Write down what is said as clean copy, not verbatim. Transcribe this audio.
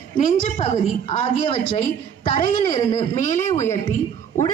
நெஞ்சு பகுதி ஆகியவற்றை தரையிலிருந்து மேலே உயர்த்தி.